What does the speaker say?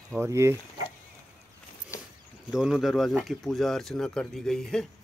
और ये दोनों दरवाज़ों की पूजा अर्चना कर दी गई है।